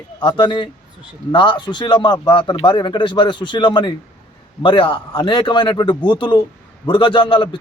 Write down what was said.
అతని నా సుశీలమ్మ, అతని భార్య వెంకటేష్ భార్య సుశీలమ్మని మరి అనేకమైనటువంటి బూతులు, బుడగజంగాల.